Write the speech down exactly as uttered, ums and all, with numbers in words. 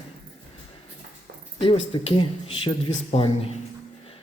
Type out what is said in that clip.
І ось такі ще дві спальні.